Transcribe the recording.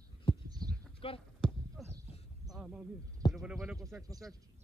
Cara. Ah, mano. Valeu, valeu, valeu, conserto, conserto.